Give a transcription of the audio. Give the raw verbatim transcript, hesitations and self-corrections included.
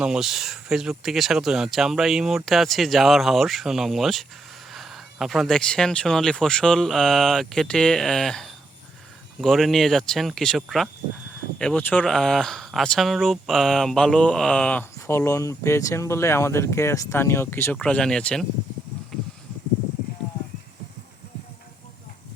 Sunamganj Facebook থেকে স্বাগত জানাচ্ছি। আমরা এই মুহূর্তে আছি জাওয়ার হাওর, সুনামগঞ্জ। আপনারা দেখছেন সোনালী ফসল কেটে ঘরে নিয়ে যাচ্ছেন কৃষকরা। এবছর আশানুরূপ ভালো ফলন পেয়েছেন বলে আমাদেরকে স্থানীয় কৃষকরা জানিয়েছেন।